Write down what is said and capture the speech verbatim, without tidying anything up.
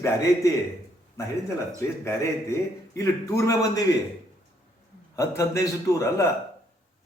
ಬ್ಯಾರೆ ಐತಿ. ನಾ ಹೇಳಿದ್ದೆಲ್ಲ, ಪ್ಲೇಸ್ ಬ್ಯಾರೆ ಐತಿ. ಇಲ್ಲಿ ಟೂರ್ ಮ್ಯಾಗ ಬಂದೀವಿ. ಹತ್ತು ಹದಿನೈದು ಟೂರ್ ಅಲ್ಲ.